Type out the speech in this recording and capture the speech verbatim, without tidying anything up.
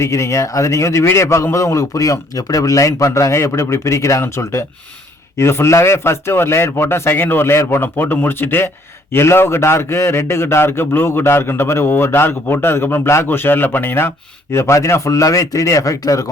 பிரிக்கிறீங்க. அதை நீங்கள் வந்து வீடியோ பார்க்கும்போது உங்களுக்கு புரியும், எப்படி எப்படி லைன் பண்ணுறாங்க, எப்படி எப்படி பிரிக்கிறாங்கன்னு சொல்லிட்டு. இது ஃபுல்லாகவே ஃபஸ்ட்டு ஒரு லேயர் போட்டோம், செகண்ட் ஒரு லேயர் போட்டோம். போட்டு முடிச்சுட்டு எல்லோவுக்கு டார்க்கு, ரெட்டுக்கு டார்க்கு, ப்ளூவுக்கு டார்க்குன்ற மாதிரி ஒவ்வொரு டார்க்கு போட்டு அதுக்கப்புறம் பிளாக் ஒரு ஷேடில் பண்ணிங்கன்னா இதை பார்த்தீங்கன்னா ஃபுல்லாகவே த்ரீ டி எஃபெக்டில் இருக்கும்.